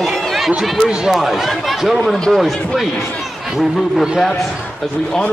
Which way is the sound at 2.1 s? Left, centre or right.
Centre.